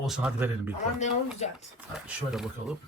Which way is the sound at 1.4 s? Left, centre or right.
Centre.